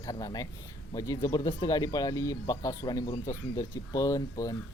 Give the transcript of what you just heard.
ठरणार नाही. म्हणजे जबरदस्त गाडी पळाली बकासूर आणि मुरुमचा सुंदरची. पण पण.